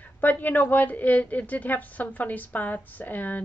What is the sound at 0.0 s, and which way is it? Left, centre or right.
A woman's voice, left.